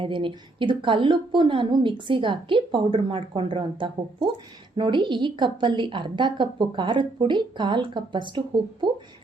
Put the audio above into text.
ಇದ್ದೀನಿ. ಇದು ಕಲ್ಲುಪ್ಪು, ನಾನು ಮಿಕ್ಸಿಗೆ ಹಾಕಿ ಪೌಡ್ರ್ ಮಾಡ್ಕೊಂಡಿರೋಂಥ ಉಪ್ಪು. ನೋಡಿ, ಈ ಕಪ್ಪಲ್ಲಿ ಅರ್ಧ ಕಪ್ಪು ಖಾರದ ಪುಡಿ, ಕಾಲು ಕಪ್ಪಷ್ಟು ಉಪ್ಪು.